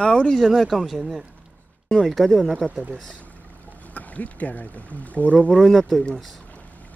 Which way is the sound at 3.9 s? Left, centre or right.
Left.